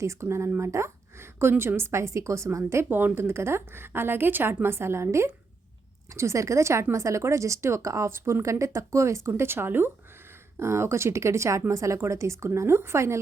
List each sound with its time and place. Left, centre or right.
0.0 s speech: right
2.9 s speech: right
9.3 s speech: right